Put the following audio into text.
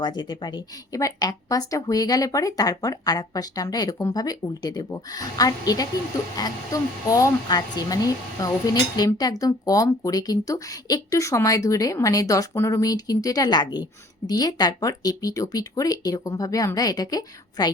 যেতে পারে। এবার এক পাশটা হয়ে গেলে পরে তারপর আর এক পাশটা আমরা এরকমভাবে উল্টে দেব। আর এটা কিন্তু একদম কম আছে, মানে ওভেনের ফ্লেমটা একদম কম করে কিন্তু একটু সময় ধরে, মানে 10-15 মিনিট কিন্তু এটা লাগে। দিয়ে তারপর এপিট ওপিট করে এরকমভাবে আমরা এটাকে ফ্রাই।